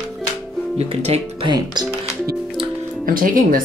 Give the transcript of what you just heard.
You can take the paint. I'm taking this.